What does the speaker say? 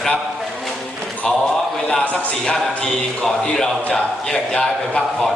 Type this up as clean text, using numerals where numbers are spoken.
ครับ ขอเวลาสัก4-5 นาทีก่อนที่เราจะแยกย้ายไปพักผ่อน